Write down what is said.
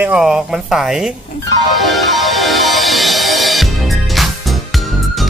ออกมันใส